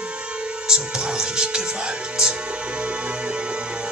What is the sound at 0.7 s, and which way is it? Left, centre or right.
Music, centre.